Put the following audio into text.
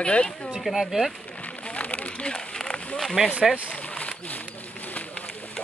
Chicken nugget, meses.